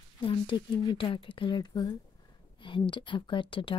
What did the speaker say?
Now I'm taking a darker colored wool, and I've got a dark